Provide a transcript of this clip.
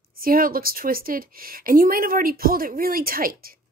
See how it looks twisted? And you might have already pulled it really tight.